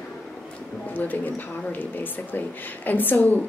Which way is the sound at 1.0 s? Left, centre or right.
Left.